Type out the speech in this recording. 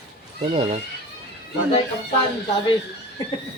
Wala lang. Patay kaptan, sabi.